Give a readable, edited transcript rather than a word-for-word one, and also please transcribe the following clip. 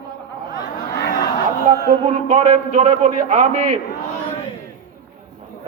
আল্লাহ কবুল করেন, জোরে বলি আমিন।